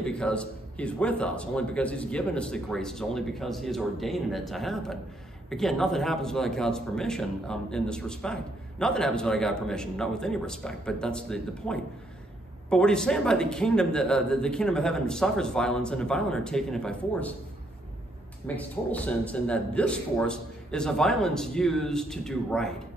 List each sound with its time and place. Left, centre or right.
0.0 s speech: centre
18.6 s speech: centre